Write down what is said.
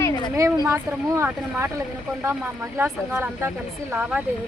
మేము మాత్రము అతని మాటలు వినకుండా మా మహిళా సంఘాలంతా కలిసి లావాదేవీలు.